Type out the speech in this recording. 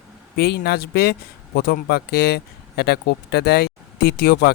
পেয়েই নাচবে। প্রথম পাকে একটা কোপটা দেয়, তৃতীয় পাক।